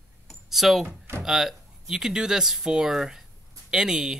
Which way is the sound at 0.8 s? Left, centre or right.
Right.